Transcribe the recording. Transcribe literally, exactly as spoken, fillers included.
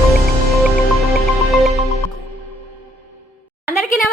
అందరికీ.